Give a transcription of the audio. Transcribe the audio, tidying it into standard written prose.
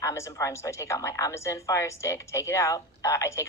Amazon Prime. So I take out my Amazon Fire Stick, take it out. I take